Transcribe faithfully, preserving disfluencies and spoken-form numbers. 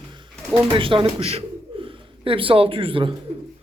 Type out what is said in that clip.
on beş tane kuş. Hepsi altı yüz lira.